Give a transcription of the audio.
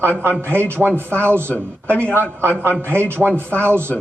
On page 1000. I mean, on page 1000.